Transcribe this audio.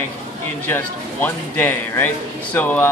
In just one day, right? So.